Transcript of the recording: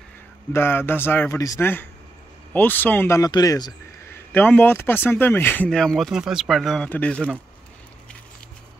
Das árvores, né? Olha o som da natureza. Tem uma moto passando também, né? A moto não faz parte da natureza, não.